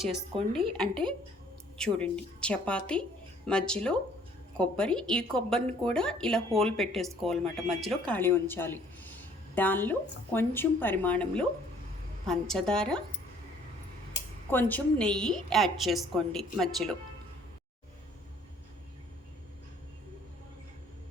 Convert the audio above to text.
చేసుకోండి. అంటే చూడండి, చపాతీ మధ్యలో కొబ్బరి, ఈ కొబ్బరిని కూడా ఇలా హోల్ పెట్టేసుకోవాలన్నమాట, మధ్యలో ఖాళీ ఉంచాలి. దానిలో కొంచెం పరిమాణంలో పంచదార, కొంచెం నెయ్యి యాడ్ చేసుకోండి మధ్యలో.